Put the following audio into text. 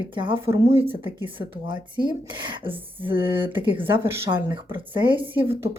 Формуються такі ситуації з таких завершальних процесів, тобто.